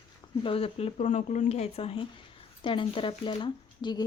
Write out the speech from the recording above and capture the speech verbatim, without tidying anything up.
Blouse आपल्याला पूर्ण उकलून घ्यायचा आहे. त्यानंतर आपल्याला जी.